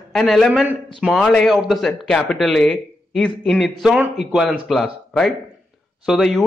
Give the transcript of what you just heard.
An element small a of the set capital A is in its own equivalence class, right? So the